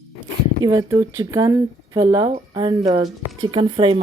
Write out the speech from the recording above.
ಇವತ್ತು chicken pulao and chicken fry.